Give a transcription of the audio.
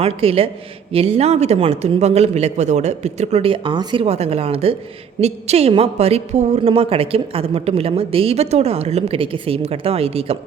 வாழ்க்கையில் எல்லா விதமான துன்பங்களும் விலகுவதோடு பித்ருக்களுடைய ஆசீர்வாதங்களானது நிச்சயமாக பரிபூர்ணமாக கிடைக்கும். அது மட்டும் இல்லாமல் தெய்வத்தோட அருளும் கிடைக்க செய்யுங்கிறது தான் ஐதீகம்.